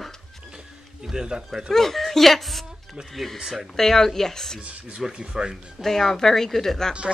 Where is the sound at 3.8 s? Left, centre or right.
Centre.